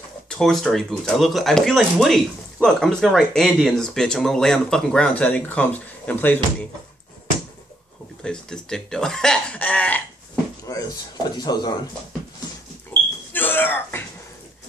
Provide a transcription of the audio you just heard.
Toy Story boots. I feel like Woody. Look, I'm just gonna write Andy in this bitch. I'm gonna lay on the fucking ground until that nigga comes and plays with me. Hope he plays with this dick though. Alright, let's put these hoes on.